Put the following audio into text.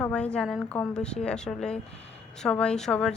সবাই জানেন কম বেশি আসলে সবাই সবার।